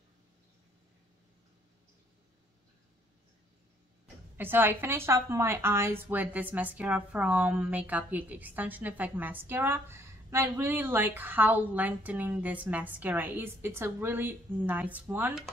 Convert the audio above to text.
So I finished off my eyes with this mascara from Makeupgeek Extension Effect Mascara. And I really like how lengthening this mascara is. It's a really nice one.